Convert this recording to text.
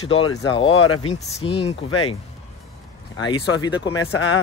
dólares a hora, 25, velho. Aí sua vida começa a